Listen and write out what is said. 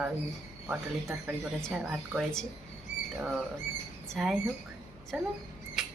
ওই পটলের তরকারি করেছে আর ভাত করেছি। তো যাই হোক, চলো।